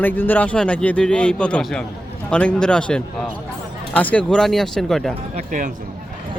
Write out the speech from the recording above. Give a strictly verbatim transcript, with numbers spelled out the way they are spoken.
অনেকদিন ধরে আসা হয় নাকি এই দুই- এই প্রথম? অনেকদিন ধরে আসেন। আজকে ঘোড়া নিয়ে আসছেন কয়টা? একটাই আনছেন।